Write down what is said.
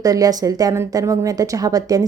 उतरली असेल. त्यानंतर मग मी आता चहापत्ती आणि